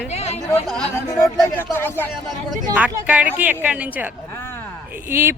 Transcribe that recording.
అక్కడికి ఎక్కడి నుంచి ఈ.